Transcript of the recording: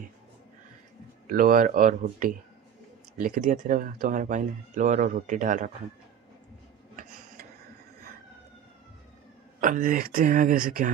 Lower और hoodie लिख दिया तेरा तुम्हारे भाई ने, लोअर और हुड्डी डाल रखा हूँ। अब देखते हैं आगे से क्या।